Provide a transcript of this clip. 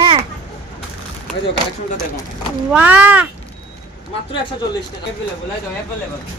হ্যাঁ। এই দেখো, কালেকশনটা দেখো। বাহ! মাত্র 140 টাকা। অ্যাভেলেবল, এই দেখো, অ্যাভেলেবল।